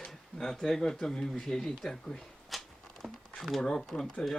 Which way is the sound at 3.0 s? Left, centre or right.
Centre.